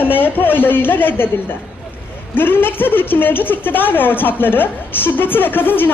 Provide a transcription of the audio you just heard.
MHP oylarıyla reddedildi. Görülmektedir ki mevcut iktidar ve ortakları şiddeti ve kadın cinayetleri